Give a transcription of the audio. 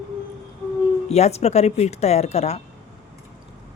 याच प्रकारे पीठ तयार करा.